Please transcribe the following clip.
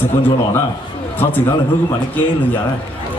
Ntxhais Kua Ntsuab los na, thov txim no lwm hnub kuv mam li keb lwm yam na.